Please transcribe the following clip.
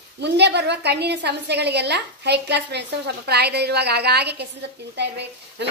ಮುಂದೆ ಬರುವ ಕಣ್ಣಿನ ಸಮಸ್ಯೆಗಳಿಗೆಲ್ಲ high class friends. ಸ್ವಲ್ಪ ಪ್ರಾಯದಲ್ಲಿರುವಾಗ ಆಗಾಗ್ಗೆ ಕೆಸರು ಸೊಪ್ಪು ತಿಂತಾ ಇರ್ಬೇಕು.